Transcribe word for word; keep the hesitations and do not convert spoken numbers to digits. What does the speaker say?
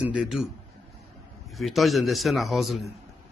They do. If you touch them, they say na hustling.